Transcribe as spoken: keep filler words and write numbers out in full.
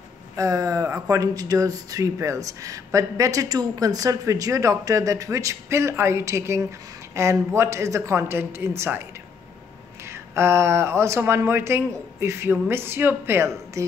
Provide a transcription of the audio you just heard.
uh, according to those three pills. But better to consult with your doctor that which pill are you taking and what is the content inside. Uh, also, one more thing, if you miss your pill, there